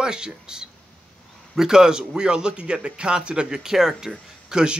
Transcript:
Questions. Because we are looking at the content of your character, because